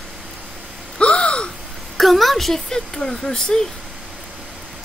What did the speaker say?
Oh! Comment j'ai fait pour le réussir?